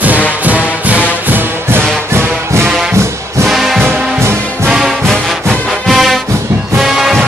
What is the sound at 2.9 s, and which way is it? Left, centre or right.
Music, right.